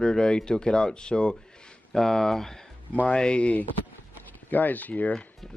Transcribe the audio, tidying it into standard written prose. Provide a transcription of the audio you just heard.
I took it out. So my guys here,